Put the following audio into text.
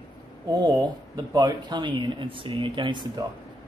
or the boat coming in and sitting against the dock.